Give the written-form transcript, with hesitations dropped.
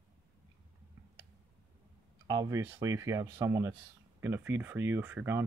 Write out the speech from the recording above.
Obviously, if you have someone that's going to feed for you if you're gone